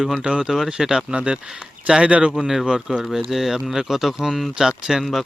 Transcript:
ঘন্টা হতে পারে, সেটা আপনাদের চাহিদার উপর নির্ভর করবে যে আপনারা কতক্ষণ চাচ্ছেন বা।